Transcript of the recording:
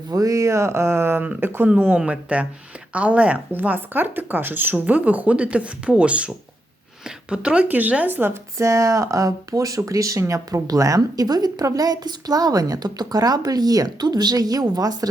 Ви економите. Але у вас карти кажуть, що ви виходите в пошук. По тройки жезлов це пошук рішення проблем, і ви відправляєтесь в плавання, тобто корабль є. Тут вже є у вас.